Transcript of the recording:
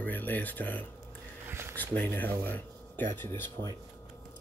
Read last time, explaining how I got to this point.